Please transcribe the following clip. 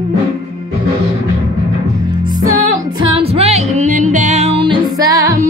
Sometimes raining down inside.